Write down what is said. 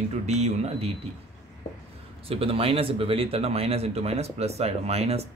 Into tuna DD. So இப்போ இந்த minus இப்போ வெளியே தள்ளா minus into minus plus ஆகிடும். மைனஸ்.